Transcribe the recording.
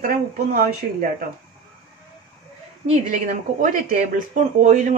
ഇത്രയും ഉപ്പൊന്നും ആവശ്യമില്ല കേട്ടോ. ഇനി ഇതിലേക്ക് നമുക്ക് 1 ടേബിൾ സ്പൂൺ ഓയിലും.